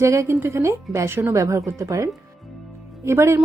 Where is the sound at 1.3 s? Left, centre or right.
Right.